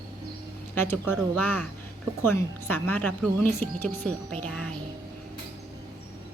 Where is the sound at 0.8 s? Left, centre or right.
Centre.